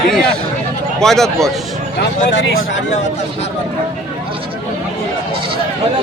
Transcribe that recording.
20। কয় দাঁত বয়স?